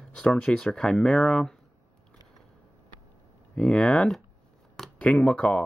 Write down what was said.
Storm Chaser Chimera. And King Macar.